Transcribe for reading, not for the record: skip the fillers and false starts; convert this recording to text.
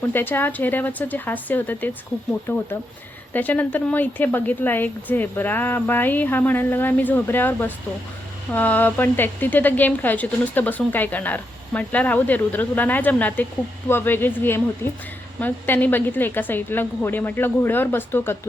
पण त्याच्या चेहऱ्यावरचं जे हास्य होतं तेच खूप मोठं होतं. त्याच्यानंतर मग इथे बघितला एक झेब्रा. बाई, हा म्हणायला लागला, मी झेब्र्यावर बसतो. पण तिथे तर गेम खेळायची, तू नुसतं बसून काय करणार? म्हटलं, राहू दे रुद्र, तुला नाही जमणार ते, खूप वेगळीच गेम होती. मग त्यांनी बघितलं एका साईडला घोडे. म्हटलं, घोड्यावर बसतो का तू?